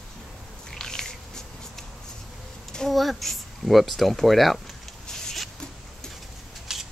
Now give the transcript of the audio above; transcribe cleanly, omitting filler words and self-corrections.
Whoops. Whoops, don't pour it out.